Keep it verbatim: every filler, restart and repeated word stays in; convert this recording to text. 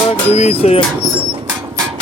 Так, дивіться, як.